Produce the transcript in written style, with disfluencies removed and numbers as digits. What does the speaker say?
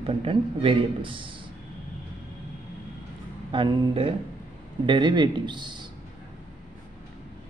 Independent variables and derivatives.